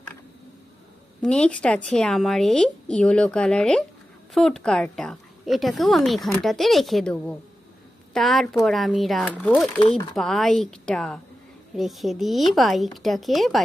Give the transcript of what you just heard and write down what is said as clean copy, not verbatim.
Next আছে আমার এই ইয়েলো কালারের ফ্রুট কার্টটা, এটাকেও আমি এখানটাতে রেখে দেবো। তারপর আমি রাখবো এই বাইকটা, রেখে দিই বাইকটাকে।